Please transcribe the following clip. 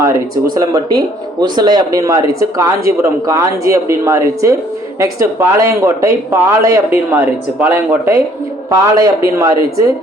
மாறிடுச்சு. உசிலம்பட்டி உசிலை அப்படின்னு மாறிடுச்சு. காஞ்சிபுரம் காஞ்சி அப்படின்னு மாறிடுச்சு. நெக்ஸ்ட் பாளையங்கோட்டை பாளை அப்படின்னு மாறிடுச்சு. பாளையங்கோட்டை பாளை அப்படின்னு மாறிடுச்சு.